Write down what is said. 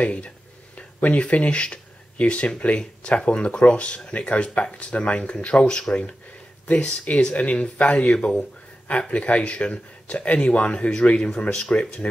When you've finished, you simply tap on the cross and it goes back to the main control screen. This is an invaluable application to anyone who's reading from a script and who